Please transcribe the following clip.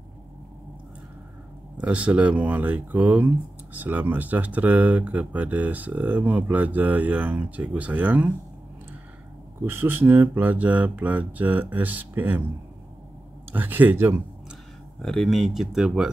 Assalamualaikum. Selamat sejahtera kepada semua pelajar yang cikgu sayang, khususnya pelajar-pelajar SPM. Okey, jom. Hari ini kita buat